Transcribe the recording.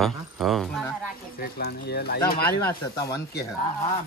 હા. તમારી વાત છે, તમને કે.